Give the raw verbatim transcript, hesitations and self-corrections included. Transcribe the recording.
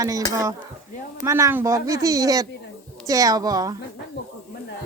อันนี้บ่ มานั่งบอกวิธีเฮ็ด แจวบ่ มันมันบ่กุมันไหน